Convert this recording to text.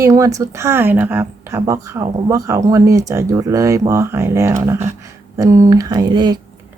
งวดสุดท้ายนะคะ ถ้าบ่เขางวดนี้จะหยุดเลยบ่หายแล้วนะคะเพิ่นให้เลข